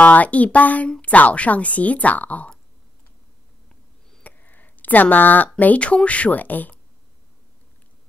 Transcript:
一般早上洗澡。怎么没冲水？